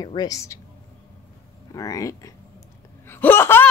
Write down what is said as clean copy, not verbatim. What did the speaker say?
Wrist. Alright.